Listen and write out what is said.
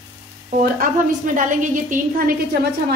और अब हम इसमें डालेंगे ये 3 खाने के चम्मच।